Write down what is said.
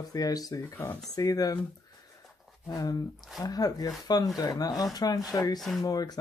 Off the edge so you can't see them. I hope you have fun doing that. I'll try and show you some more examples.